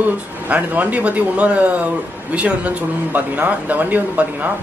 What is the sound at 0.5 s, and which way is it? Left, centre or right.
Speech, right.